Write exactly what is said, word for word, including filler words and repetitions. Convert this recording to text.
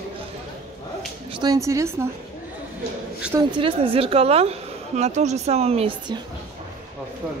Что интересно? Что интересно, зеркала на том же самом месте.